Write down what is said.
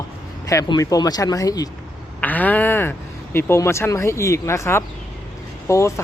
แถมผมมีโปรโมชั่นมาให้อีก มีโปรโมชั่นมาให้อีกนะครับ โปร